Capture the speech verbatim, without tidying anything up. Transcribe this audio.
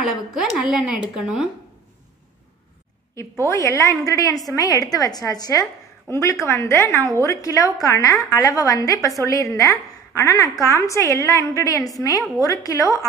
அளவுக்கு நல்லெண்ணெய் எடுக்கணும். இப்போது எல்லா இன்க்ரீடியன்ஸுமே எடுத்து வச்சாச்சு. உங்களுக்கு வந்து நான் ஒரு கிலோவுக்கான அளவை வந்து இப்போ சொல்லியிருந்தேன். ஆனால் நான் காமிச்ச எல்லா இன்க்ரீடியன்ஸுமே ஒரு கிலோ.